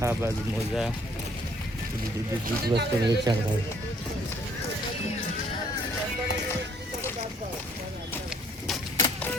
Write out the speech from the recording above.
આ બાજુ મોજા, બધી જુદી જુદી વસ્તુનું વેચાણ થાય.